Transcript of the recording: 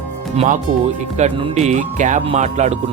మాకు ఇక్కడ నుండి క్యాబ్ మాట్లాడుకున్న.